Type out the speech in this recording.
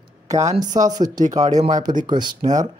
Kansas City cardiomyopathy questionnaire.